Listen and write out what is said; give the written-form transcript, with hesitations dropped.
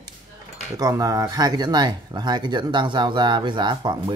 Thế còn hai cái nhẫn này là hai cái nhẫn đang giao ra với giá khoảng.